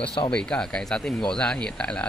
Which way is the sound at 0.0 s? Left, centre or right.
Left.